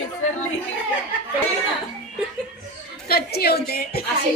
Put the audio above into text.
कच्चे होते.